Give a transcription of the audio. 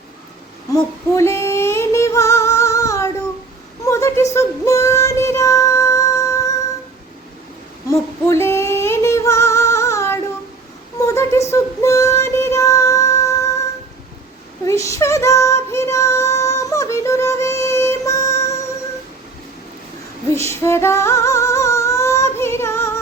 ముప్పులేనివాడు మొదటి సుజ్ఞానిరా, ముప్పులేనివాడు మొదటి సుజ్ఞానిరా. విశ్వదాభిరామ వినురవేమ, విశ్వదాభిరామ.